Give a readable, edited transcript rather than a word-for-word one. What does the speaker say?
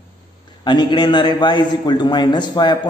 आणि इकडे येणार आहे y is equal to minus 5 upon.